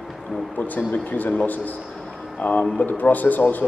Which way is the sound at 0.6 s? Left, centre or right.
Left.